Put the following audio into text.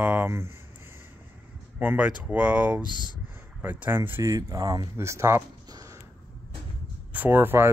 1 by 12s by 10 feet. These top 4 or 5